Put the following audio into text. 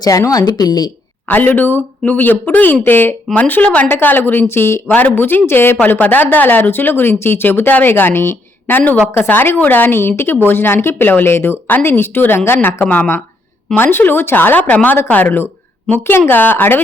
వచ్చాను అంది పిల్లి. అల్లుడు, నువ్వు ఎప్పుడూ ఇంతే, మనుషుల వంటకాల గురించి, వారు భుజించే పలు పదార్థాల రుచుల గురించి చెబుతావే గాని నన్ను ఒక్కసారి కూడా నీ ఇంటికి భోజనానికి పిలవలేదు అంది నిష్ఠూరంగా నక్కమామ. మనుషులు చాలా ప్రమాదకారులు. ముఖ్యంగా అడవి.